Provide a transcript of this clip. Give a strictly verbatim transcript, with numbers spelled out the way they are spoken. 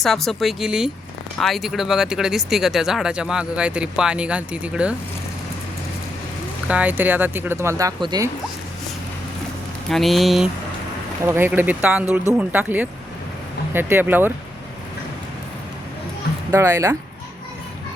साफसफाई केली. आई तिकडं बघा, तिकडे दिसते का त्या झाडाच्या मागं काहीतरी पाणी घालते तिकडं काहीतरी. आता तिकडं तुम्हाला दाखवते. आणि हे बघा, इकडे बी तांदूळ धुवून टाकलेत ह्या टेबलावर दळायला.